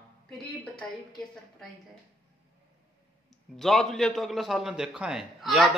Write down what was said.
फिर ये बताइए क्या सरप्राइज है? जा जूलिया तो अगले साल ने देखा है याद।